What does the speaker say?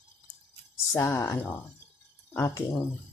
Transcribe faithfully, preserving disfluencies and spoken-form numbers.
Sa ano, aking.